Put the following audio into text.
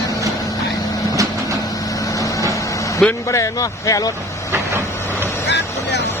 บืนบ่ได้เนาะแพ้รถ การคนแล้ว